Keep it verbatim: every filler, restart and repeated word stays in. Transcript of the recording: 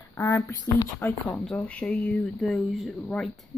And prestige icons, I'll show you those right